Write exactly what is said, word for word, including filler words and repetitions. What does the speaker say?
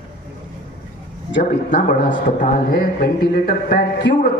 जब इतना बड़ा अस्पताल है, वेंटिलेटर पैक क्यों रख?